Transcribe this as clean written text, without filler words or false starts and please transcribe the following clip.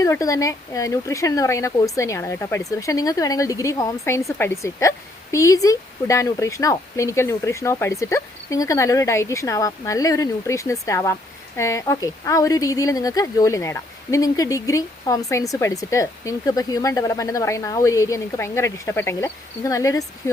തൊട്ട് തന്നെ ന്യൂട്രീഷൻ എന്ന് പറയുന്ന കോഴ്സ് തന്നെയാണ് കേട്ടോ പഠിച്ചത്. പക്ഷേ നിങ്ങൾക്ക് വേണമെങ്കിൽ degree home science പഠിച്ചിട്ട് PG food and ന്യൂട്രീഷനോ clinical ന്യൂട്രീഷനോ പഠിച്ചിട്ട് നിങ്ങൾക്ക് നല്ലൊരു ഡയറ്റീഷ്യൻ ആവാം, നല്ലൊരു ന്യൂട്രീഷനിസ്റ്റ് ആവാം. ഓക്കെ, ആ ഒരു രീതിയിൽ നിങ്ങൾക്ക് ജോലി നേടാം. ഇനി നിങ്ങൾക്ക് degree home science പഠിച്ചിട്ട് നിങ്ങൾക്ക് ഇപ്പോൾ ഹ്യൂമൻ ഡെവലപ്മെൻറ്റ് എന്ന് പറയുന്ന ആ ഒരു ഏരിയ നിങ്ങൾക്ക് ഭയങ്കരമായിട്ട് ഇഷ്ടപ്പെട്ടെങ്കിൽ നിങ്ങൾക്ക് നല്ലൊരു